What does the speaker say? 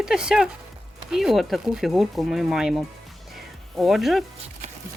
І отаку фігурку ми маємо. Отже,